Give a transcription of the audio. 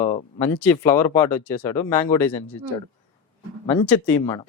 మంచి flower pot వచ్చేసాడు, mango designs ఇచ్చాడు. మంచి థీమ్ మేడం.